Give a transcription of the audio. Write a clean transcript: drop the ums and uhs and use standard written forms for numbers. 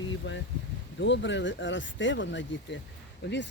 Добре росте вона, діти, в лісу.